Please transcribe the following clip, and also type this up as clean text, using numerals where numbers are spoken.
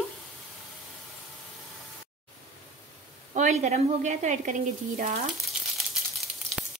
Oil गर्म हो गया तो ऐड करेंगे जीरा।